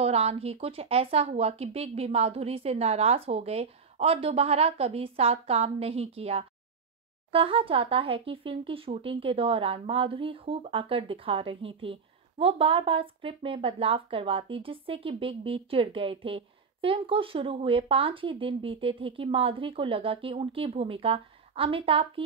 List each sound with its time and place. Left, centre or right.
0.0 s speech: right